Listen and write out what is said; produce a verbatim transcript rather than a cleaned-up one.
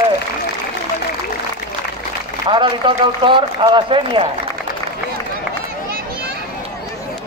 Ara li toca el torn a la Sènia.